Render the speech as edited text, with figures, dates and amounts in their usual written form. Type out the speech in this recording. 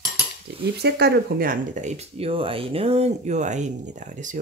잎 색깔을 보면 압니다. 요 아이는 요 아이입니다. 그래서.